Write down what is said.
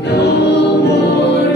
No more.